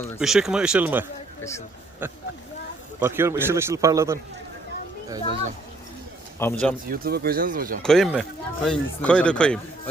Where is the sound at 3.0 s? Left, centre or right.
Centre.